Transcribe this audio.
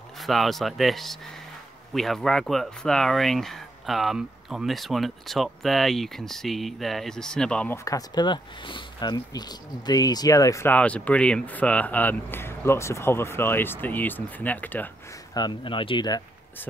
Flowers like this. We have ragwort flowering. On this one at the top there, you can see there is a cinnabar moth caterpillar. These yellow flowers are brilliant for lots of hoverflies that use them for nectar, and I do let